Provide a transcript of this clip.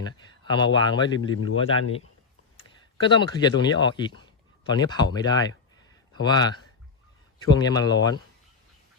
นะเอามาวางไว้ริมรั้วด้านนี้ ก็ต้องมาเคลียร์ตรงนี้ออกอีก ตอนนี้เผาไม่ได้ เพราะว่า ช่วงนี้มันร้อน